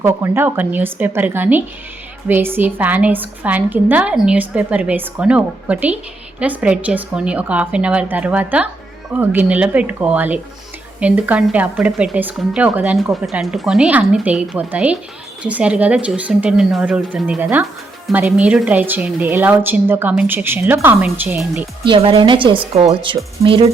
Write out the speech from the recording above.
పోకుండా ఒక news paper కానీ వేసి ఫ్యాన్ కింద న్యూస్ పేపర్ వేసుకొని ఒక్కొక్కటి ఇలా స్ప్రెడ్ చేసుకొని ఒక half an hour తర్వాత గిన్నెలో పెట్టుకోవాలి. ఎందుకంటే అప్పుడే పెట్టేసుకుంటే ఒకదానికొకటి అంటుకొని అన్నీ తెగిపోతాయి. చూసారు కదా, చూస్తుంటే నోరూరుతుంది కదా. మరి మీరు ట్రై చేయండి. ఎలా వచ్చిందో కామెంట్ సెక్షన్లో కామెంట్ చేయండి. ఎవరైనా చేసుకోవచ్చు. మీరు.